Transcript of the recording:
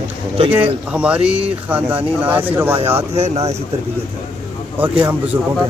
देखिए, हमारी ख़ानदानी ना ऐसी रवायात है ना ऐसी तरबियत है और कि हम बुज़ुर्गों पे।